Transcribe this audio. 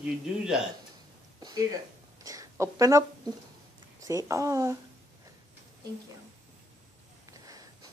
You do that? Eat it. Open up. Say ah. Thank you.